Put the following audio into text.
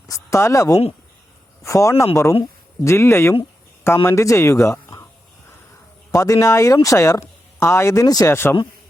സ്ഥലവും ഫോൺ നമ്പറും ജില്ലയും കമൻറ്റ് ചെയ്യുക. 10,000 ഷെയർ ആയതിനു ശേഷം.